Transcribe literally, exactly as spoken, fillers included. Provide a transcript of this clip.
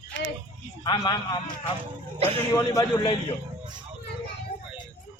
આમ આમ આમ આમ ચટણી ઓલી બાજુ લઈ લ્યો.